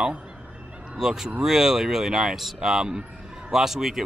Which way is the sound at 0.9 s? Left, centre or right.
Centre.